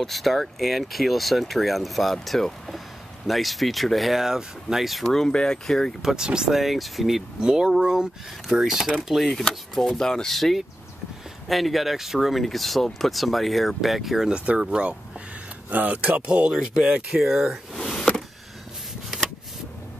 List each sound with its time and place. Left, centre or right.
0.0 s speech: centre
6.0 s speech: centre
6.6 s speech: centre
14.3 s speech: right
15.7 s speech: right; by 17.6 s centre
17.7 s a sound: centre